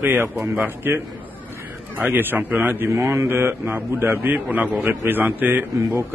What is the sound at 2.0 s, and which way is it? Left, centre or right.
Mantra, right.